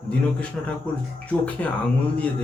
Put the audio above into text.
দীনকৃষ্ণ ঠাকুর চোখে আঙুল দিয়ে।